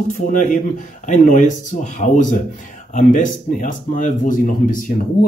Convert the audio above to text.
Fona eben ein neues Zuhause. Am besten erstmal, wo sie noch ein bisschen Ruhe